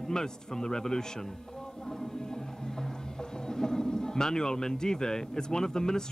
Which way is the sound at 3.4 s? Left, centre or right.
Left.